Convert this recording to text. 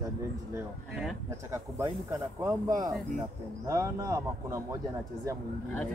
Challenge leo. Nataka kubaini kana kwamba mnapendana ama kuna mmoja anachezea mwingine.